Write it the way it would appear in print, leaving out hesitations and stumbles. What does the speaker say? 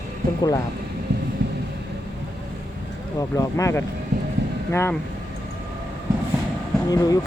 ต้นกุหลาบ ออกดอกมากกัน งาม มีรูอยู่